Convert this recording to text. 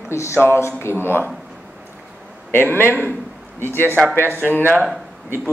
Pwisans ki mwa. E mem, li dir sa personn la, li pou